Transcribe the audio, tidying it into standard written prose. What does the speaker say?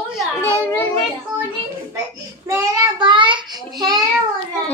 मेरा बाल है।